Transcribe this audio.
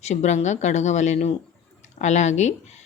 శుభ్రంగా కడగవలెను. అలాగే.